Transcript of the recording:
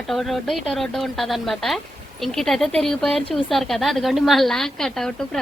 అటో రోడ్డు ఇటో రోడ్డు ఉంటది అనమాట. ఇంక ఇటైతే తిరిగిపోయారు చూసారు కదా. అదిగోండి మళ్ళా కటౌట్.